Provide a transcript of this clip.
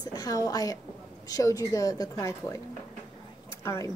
How I showed you the cricoid. All right,